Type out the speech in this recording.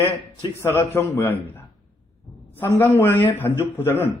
직사각형 모양입니다. 삼각 모양의 반죽 포장은